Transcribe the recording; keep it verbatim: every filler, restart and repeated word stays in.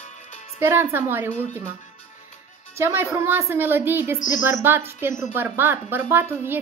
Speranța moare ultima. Cea mai frumoasă melodie despre bărbat și pentru bărbat, bărbatul vieții.